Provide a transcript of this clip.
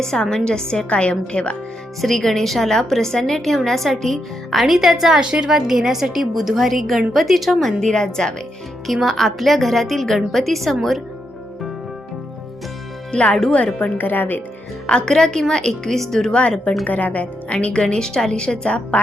सामंजस्य कायम ठेवा. श्री गणेशाला प्रसन्न ठेवण्यासाठी आणि त्याचा आशीर्वाद घेण्यासाठी बुधवारी गणपतीच्या मंदिरात जावे किंवा आपल्या घरातील गणपतीसमोर लाडू अर्पण करावेत. 11 किंवा 21 दुर्वा अर्पण कराव्यात आणि गणेश चालिशाचा पाठ.